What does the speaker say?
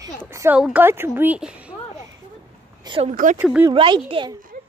So we're going to be right there.